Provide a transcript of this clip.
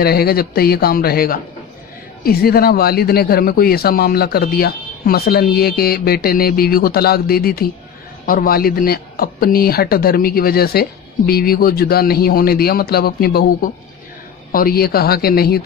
रहेगा जब तक ये काम रहेगा। इसी तरह वालिद ने घर में कोई ऐसा मामला कर दिया, मसलन ये कि बेटे ने बीवी को तलाक दे दी थी और वालिद ने अपनी हठ धर्मी की वजह से बीवी को जुदा नहीं होने दिया, मतलब अपनी बहू को, और ये कहा कि नहीं।